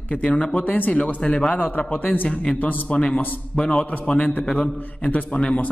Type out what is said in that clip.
Que tiene una potencia y luego está elevada a otra potencia. Entonces ponemos, bueno, otro exponente, perdón. Entonces ponemos